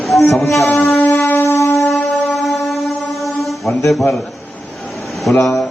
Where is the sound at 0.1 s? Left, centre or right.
Centre.